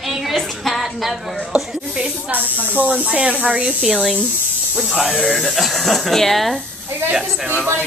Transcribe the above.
Angriest cat ever. Your face is not as funny. Cole and Sam, how are you feeling? We're tired. Yeah? Yeah, Are you guys gonna sleep Sam, I'm on?